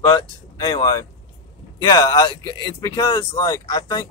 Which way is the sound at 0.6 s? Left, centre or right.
Centre.